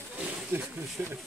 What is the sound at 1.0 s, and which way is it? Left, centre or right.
Speech, right.